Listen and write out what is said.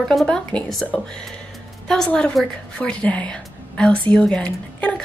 Work on the balcony. So that was a lot of work for today. I will see you again in a